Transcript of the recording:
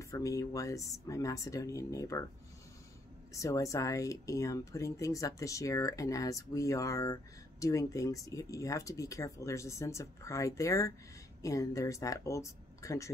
For me was my Macedonian neighbor. So as I am putting things up this year and as we are doing things, you have to be careful. There's a sense of pride there, and there's that old country.